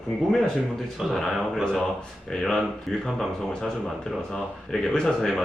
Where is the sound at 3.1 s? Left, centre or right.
Centre.